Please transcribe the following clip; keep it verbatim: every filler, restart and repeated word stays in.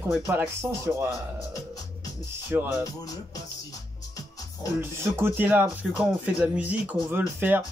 Qu'on met pas l'accent sur, euh, sur euh, ce côté-là, parce que quand on fait de la musique, on veut le faire.